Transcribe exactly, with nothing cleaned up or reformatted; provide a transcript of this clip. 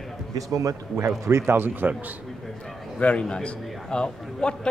This moment, we have three thousand clerks. Very nice. Uh, what